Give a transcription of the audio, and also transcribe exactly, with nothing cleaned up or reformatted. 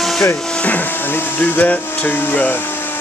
Okay, I need to do that to uh,